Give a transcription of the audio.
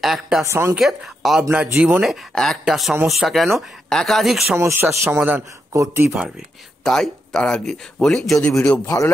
একটা সংকেত আপনার জীবনে একটা সমস্যা কেন, একাধিক সমস্যার সমাধান করতেই পারবে। তাই তার আগে বলি, যদি ভিডিও ভালো